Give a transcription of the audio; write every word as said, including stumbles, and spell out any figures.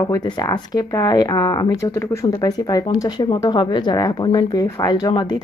হইতেছে। আজকে প্রায় আমি যতটুকু শুনতে পাইছি প্রায় পঞ্চাশের মতো হবে যারা অ্যাপয়েন্টমেন্ট পেয়ে ফাইল জমা দিতে।